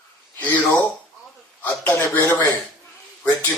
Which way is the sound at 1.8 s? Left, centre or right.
Left.